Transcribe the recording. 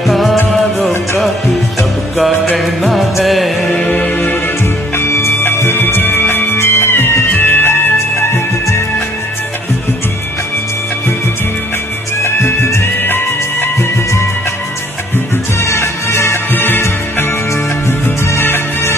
तारों का सबका कहना है।